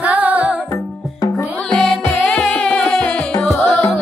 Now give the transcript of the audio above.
খুলে দে। ও।